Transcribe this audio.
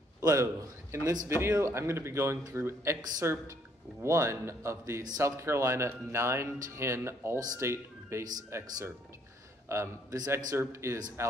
Hello, in this video I'm going to be going through excerpt 1 of the South Carolina 910 All-State Bass Excerpt. This excerpt is out.